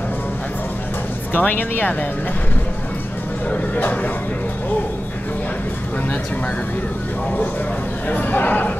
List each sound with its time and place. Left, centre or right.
1.3 s speech: left
3.4 s speech: left
8.1 s speech: left